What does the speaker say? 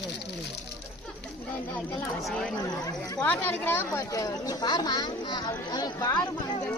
Photo எடுக்கிறாங்க, பாருமா பாருமா.